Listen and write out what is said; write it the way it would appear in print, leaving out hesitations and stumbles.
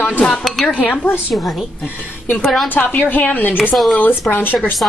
On top of your ham, bless you, honey. You can put it on top of your ham and then drizzle a little of this brown sugar sauce.